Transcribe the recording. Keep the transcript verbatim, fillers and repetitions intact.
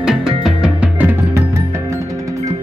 (no speech)